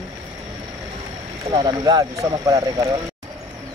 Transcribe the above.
Esta es la granulada que usamos para recargar.